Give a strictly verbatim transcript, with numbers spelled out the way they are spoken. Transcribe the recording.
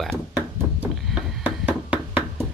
Bạn.